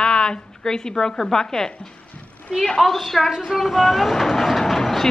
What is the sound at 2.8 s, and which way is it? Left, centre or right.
A woman's voice, centre.